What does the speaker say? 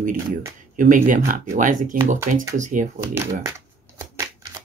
With you. You make them happy. Why is the King of Pentacles here for Libra?